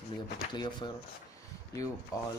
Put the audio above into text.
Be a bit clear for you all.